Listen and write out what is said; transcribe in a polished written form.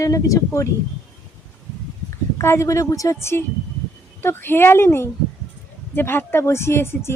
জন্য কিছু করি। কাজগুলো গুছোচ্ছি, তো খেয়ালই নেই যে ভাতটা বসিয়ে এসেছি।